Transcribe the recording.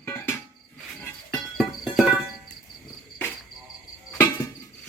(no speech)